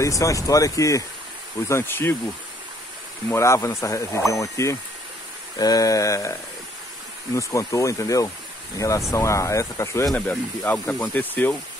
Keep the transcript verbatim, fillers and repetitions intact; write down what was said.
Isso é uma história que os antigos que moravam nessa região aqui é, nos contou, entendeu? Em relação a essa cachoeira, né, Beto? Que algo que aconteceu.